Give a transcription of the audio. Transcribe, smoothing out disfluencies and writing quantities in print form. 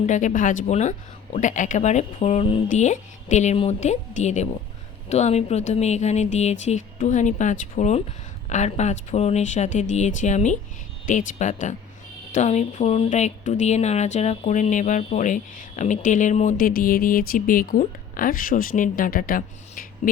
বেগুনটাকে ভাজবো না, ওটা একেবারে ফোড়ন দিয়ে তেলের মধ্যে দিয়ে দেব। তো আমি প্রথমে এখানে দিয়েছি একটুখানি পাঁচ ফোড়ন, আর পাঁচ ফোড়নের সাথে দিয়েছি আমি তেজপাতা। তো আমি ফোড়নটা একটু দিয়ে নাড়াচাড়া করে নেবার পরে আমি তেলের মধ্যে দিয়ে দিয়েছি বেগুন আর সজনের ডাঁটাটা।